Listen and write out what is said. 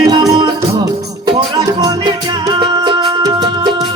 আমার পোড়া কলিজা।